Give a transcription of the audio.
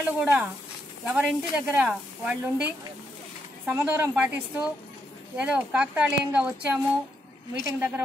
వాళ్ళు కూడా ఎవరింటి దగ్గర వాళ్ళుండి సమదూరం పాటిస్తూ ఏదో కాకతాళీయంగా వచ్చాము మీటింగ్ దగ్గర.